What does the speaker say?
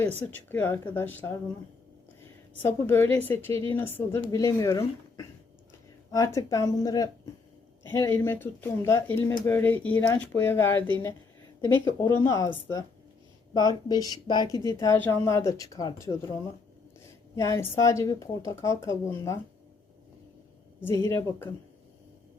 Boyası çıkıyor arkadaşlar bunun. Sapı böyleyse çeliği nasıldır bilemiyorum. Artık ben bunları her elime tuttuğumda elime böyle iğrenç boya verdiğini, demek ki oranı azdı. Belki deterjanlar da çıkartıyordur onu. Yani sadece bir portakal kabuğundan zehire bakın.